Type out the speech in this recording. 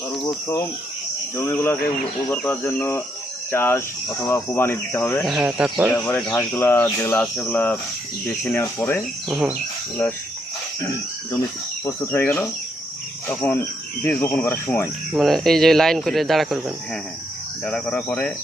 সর্বপ্রথম জমিগুলোকে উর্বর করার জন্য চাষ অথবা কুবানি দিতে হবে। হ্যাঁ, তারপর? তারপরে ঘাসগুলা যেগুলো আছে ওগুলা বেছে নেওয়ার পরে ওগুলা জমি প্রস্তুত হয়ে গেল, তখন বীজ বপন করার সময়। মানে এই যে লাইন করে দাঁড়া করবেন। হ্যাঁ, দাঁড়া করার পরে।